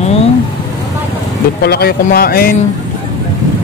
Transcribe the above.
Doon pala kayo kumain.